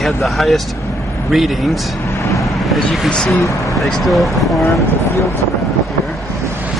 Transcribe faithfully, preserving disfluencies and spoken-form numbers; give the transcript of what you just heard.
Had the highest readings. As you can see, they still farm the fields around here.